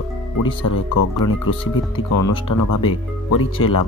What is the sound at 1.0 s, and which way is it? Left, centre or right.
Speech, left.